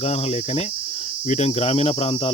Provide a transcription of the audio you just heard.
అవగాహన లేకనే వీటిని గ్రామీణ ప్రాంతాల్లో.